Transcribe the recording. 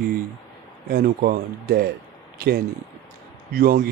Anukan that Kenny Young.